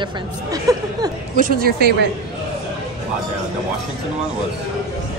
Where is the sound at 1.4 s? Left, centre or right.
Right.